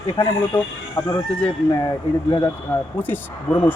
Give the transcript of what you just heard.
এখানে মূলত আপনার হচ্ছে যে এই যে 2025 বোরো মৌসুম।